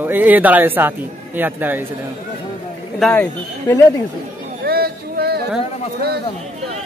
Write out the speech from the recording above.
এই দাঁড়ায় আছে হাতি, এই হাতি দাঁড়ায় আছে, দেখো দাঁড়ায় পেলে দেখেছি। হ্যাঁ।